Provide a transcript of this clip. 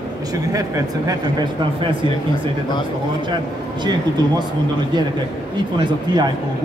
És 70 perc után felszínre kényszerítettem azt a harcsát, és ilyenkor tudom azt mondani, hogy gyerekek, itt van ez a TI.